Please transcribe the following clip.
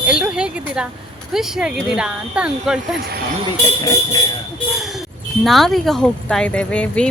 ಎಲ್ಲರೂ ಹೇಗಿದ್ದೀರಾ? ಖುಷಿಯಾಗಿದ್ದೀರಾ ಅಂತ ಅಂದ್ಕೊಳ್ತಾ ನಾವೀಗ ಹೋಗ್ತಾ ಇದ್ದೇವೆ.